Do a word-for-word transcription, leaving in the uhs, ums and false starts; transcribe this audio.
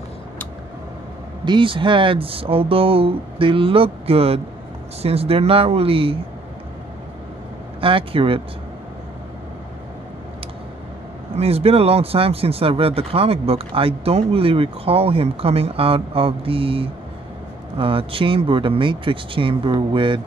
These heads, although they look good, since they're not really accurate, I mean, it's been a long time since I read the comic book. I don't really recall him coming out of the, uh, chamber, the Matrix chamber, with